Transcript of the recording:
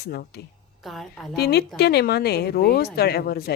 नव्हती. काळ आला ती होता, पण वेळ नित्यनेमाने रोज तळ्यावर आली नव्हती.